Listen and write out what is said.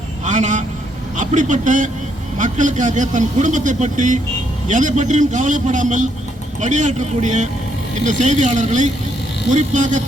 ஆனா அப்படிப்பட்ட மக்களுக்காக தன் குடும்பத்தை பற்றி எதை பற்றியும் கவலைப்படாமல் பணியாற்றக்கூடிய இந்த செய்தியாளர்களை குறிப்பாக.